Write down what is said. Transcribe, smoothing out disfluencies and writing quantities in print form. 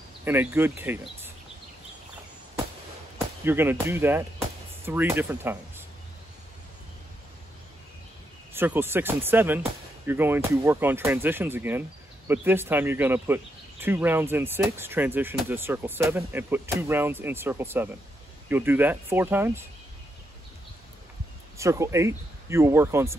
in a good cadence. You're going to do that 3 different times. Circle 6 and 7, you're going to work on transitions again, but this time you're going to put 2 rounds in 6, transition to circle 7, and put 2 rounds in circle 7. You'll do that 4 times. Circle 8, you will work on